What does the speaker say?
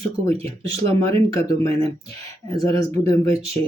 Соковиті. Прийшла Маринка до мене. Зараз будемо вечеряти.